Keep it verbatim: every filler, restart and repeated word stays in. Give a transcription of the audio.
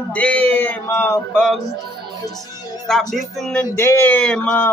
Dead motherfucker. Stop dissing the dead motherfucker.